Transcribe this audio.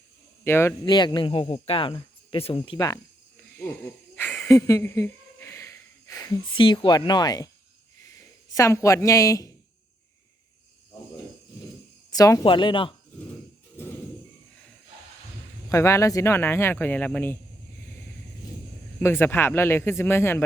เดี๋ยวเรียก1669นะ ไปส่งที่บ้าน สี่ขวดหน่อยสามขวดใหญ่ สองขวดเลยเนาะ ข่อยว่าเราสินอนหน้าเฮือนข่อยนี่ล่ะมื้อนี้ เบิ่งสภาพแล้วเลยคือสิเมื่อเฮือน